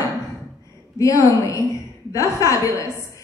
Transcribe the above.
The only, the fabulous